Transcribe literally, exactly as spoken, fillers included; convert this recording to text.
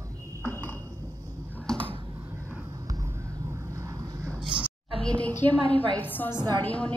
अब ये देखिए हमारी वाइट सॉस गाढ़ी होने।